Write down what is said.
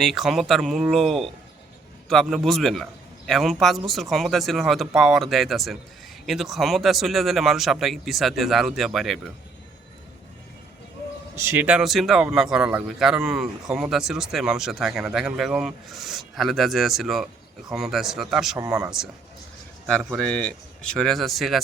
এই ক্ষমতার মূল্য তো আপনি বুঝবেন না। এখন 5 বছর ক্ষমতা ছিলেন, হয়তো পাওয়ার দেয়তাছেন, কিন্তু ক্ষমতা চলে গেলে মানুষ আপনাকে পিছা দিয়ে ঝাড়ু দিয়ে বাইরে, সেটারও চিন্তা ভাবনা করা লাগবে। কারণ ক্ষমতা চিরস্থায়ী মানুষের থাকে না। দেখেন বেগম খালেদা জিয়া ছিল, ক্ষমতা ছিল, তার সম্মান আছে। তারপরে স্বৈরাচার শেখ।